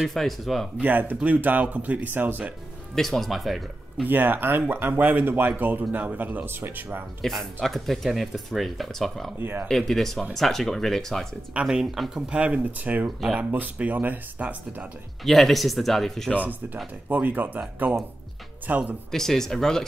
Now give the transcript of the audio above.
Blue face as well. Yeah, the blue dial completely sells it. This one's my favourite. Yeah, I'm wearing the white gold one now. We've had a little switch around. If I could pick any of the three that we're talking about, it'd be this one. It's actually got me really excited. I mean, I'm comparing the two, and I must be honest, that's the daddy. Yeah, this is the daddy for sure. This is the daddy. What have you got there? Go on. Tell them. This is a Rolex